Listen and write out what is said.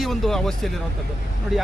ಈ ಒಂದು ಅವಸ್ಥೆಯಲ್ಲಿರುವಂಥದ್ದು ನೋಡಿ.